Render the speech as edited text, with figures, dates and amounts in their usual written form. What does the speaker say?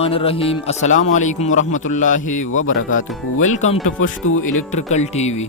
الرحیم. السلام علیکم ورحمت الله وبرکاته. Welcome to Pashto Electrical TV.